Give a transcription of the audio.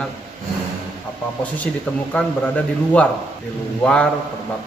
Posisi ditemukan berada di luar.